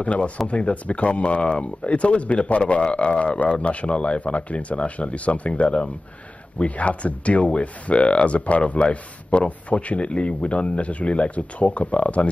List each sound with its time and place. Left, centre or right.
0.0 s speech: left